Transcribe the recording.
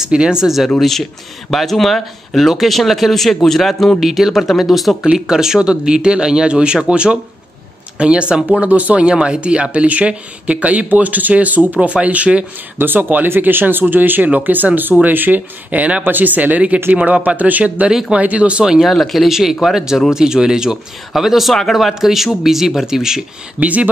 Experience જરૂરી છે. બાજુમાં લોકેશન લખેલું છે ગુજરાતનું. ડિટેલ પર તમે દોસ્તો ક્લિક કરશો તો ડિટેલ અહીંયા જોઈ શકો છો. અહીંયા સંપૂર્ણ દોસ્તો અહીંયા માહિતી આપેલી છે કે કઈ પોસ્ટ છે, શું પ્રોફાઇલ છે દોસ્તો, ક્વોલિફિકેશન શું જોઈએ છે, લોકેશન શું રહેશે, એના પછી સેલેરી કેટલી મળવાપાત્ર છે, દરેક માહિતી દોસ્તો અહીંયા લખેલી છે. એકવાર જરૂરથી જોઈ લેજો. હવે દોસ્તો, આગળ વાત કરીશું બીજી ભરતી વિશે. બીજી